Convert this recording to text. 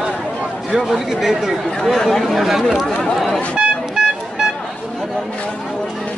ଝିଅ ବୋଲିକି ଦେଇଦଉଛୁ, ପୁଅ ବୋଲିକି।